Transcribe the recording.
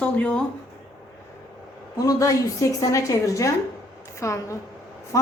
Oluyor. Bunu da 180'e çevireceğim. Fanlı.